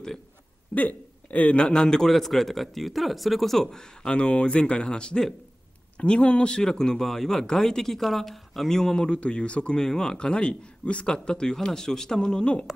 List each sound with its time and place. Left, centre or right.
0.7 s a man's voice: left